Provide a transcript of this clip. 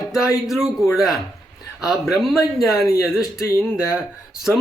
ಆಗ್ತಾ ಇದ್ರೂ ಕೂಡ ಆ ಬ್ರಹ್ಮಜ್ಞಾನಿಯ ದೃಷ್ಟಿಯಿಂದ.